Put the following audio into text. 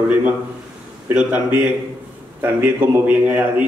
Problema, pero también como bien ha